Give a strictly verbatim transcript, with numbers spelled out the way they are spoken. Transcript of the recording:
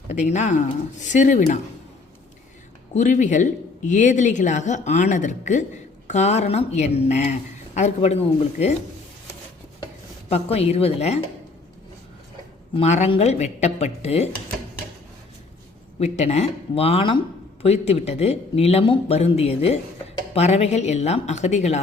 பார்த்திங்கன்னா சிறுவினா, குருவிகள் ஏதிலிகளாக ஆனதற்கு காரணம் என்ன? அதற்கு பாருங்க, உங்களுக்கு பக்கம் இருபதில் மரங்கள் வெட்டப்பட்டு விட்டன, வானம் பொய்த்து விட்டது, நிலமும் வருந்தியது, பறவைகள் எல்லாம் அகதிகளாக.